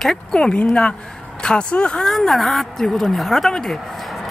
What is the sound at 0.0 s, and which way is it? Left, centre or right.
Speech, centre.